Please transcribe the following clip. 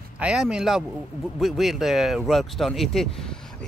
I am in love with the Rökstone.